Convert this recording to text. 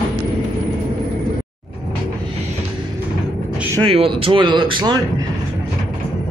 Show you what the toilet looks like.